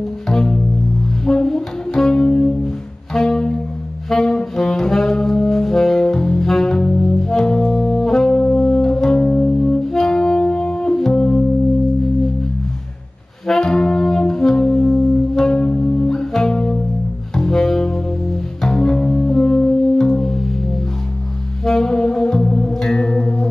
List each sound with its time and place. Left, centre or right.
0.3 s music: centre
3.1 s bowed string instrument: centre
4.1 s saxophone: centre
6.5 s brass instrument: centre
13.5 s brass instrument: centre
17.3 s double bass: centre
21.6 s music: centre